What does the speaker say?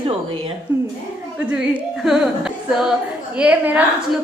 हो गई है। कुछ भी। सो ये मेरा कुछ लुक।